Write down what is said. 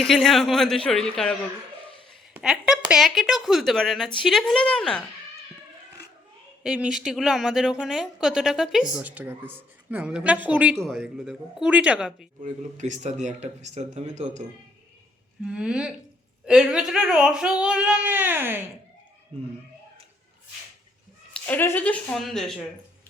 খেলে আমাদের শরীর খারাপ হবে। একটা প্যাকেটও খুলতে পারে না, ছিঁড়ে ফেলে দাও না। এই মিষ্টিগুলো আমাদের ওখানে কত টাকা পিস? 10 টাকা পিস। না, আমাদের না, ওখানে শক্ত হয় এগুলো, দেখো। 20 টাকা পিস। তারপরে এগুলো পেস্তা দিয়ে, একটা পেস্তার দামে তো অত। এর ভেতরে রসগোল্লা নেই। এটা শুধু সন্দেশের।